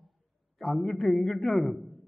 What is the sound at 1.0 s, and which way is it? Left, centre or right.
Speech, left.